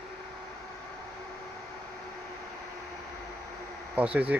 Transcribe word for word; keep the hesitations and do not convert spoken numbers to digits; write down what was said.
Posisi.